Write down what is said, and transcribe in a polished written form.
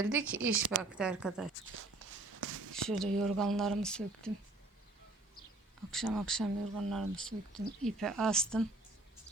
Geldik iş vakti arkadaş. Şöyle yorganlarımı söktüm. Akşam akşam yorganlarımı söktüm. İpe astım.